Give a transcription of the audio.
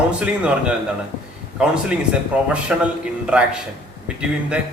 Counselling എന്ന് പറഞ്ഞാൽ എന്താണ്? Counselling is a professional interaction between the